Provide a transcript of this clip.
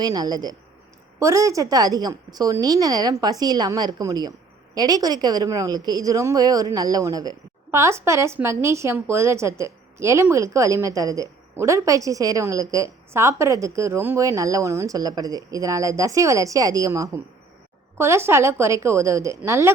நல்லது. புரதச்சத்து அதிகம். ஸோ நீண்ட நேரம் பசி இல்லாமல் இருக்க முடியும். எடை குறைக்க விரும்புகிறவங்களுக்கு இது ரொம்பவே ஒரு நல்ல உணவு. பாஸ்பரஸ், மக்னீசியம், புரதச்சத்து எலும்புகளுக்கு வலிமை தருது. உடற்பயிற்சி செய்கிறவங்களுக்கு சாப்பிட்றதுக்கு ரொம்பவே நல்ல உணவுன்னு சொல்லப்படுது. இதனால் தசை வளர்ச்சி அதிகமாகும். கொலஸ்ட்ராலை குறைக்க உதவுது. நல்ல